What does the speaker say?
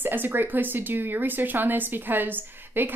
As a great place to do your research on this because they